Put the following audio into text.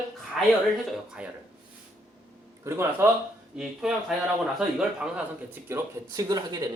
가열을 해줘요. 가열을. 그리고 나서 이 토양 가열하고 나서 이걸 방사선 계측기로 계측을 하게 되는.